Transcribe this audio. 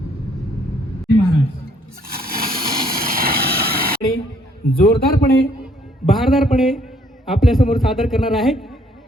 महाराज आणि जोरदारपणे, बहारदारपणे आपल्यासमोर सादर करणार आहे.